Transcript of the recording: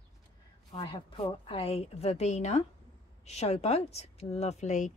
I have put a verbena showboat, lovely.